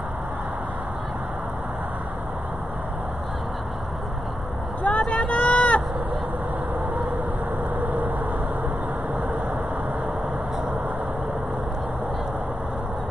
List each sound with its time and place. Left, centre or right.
4.8 s vehicle: left
7.8 s vehicle: right